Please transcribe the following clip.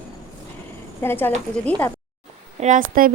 তাহলে চলো পুজো দিই, তারপর রাস্তায়।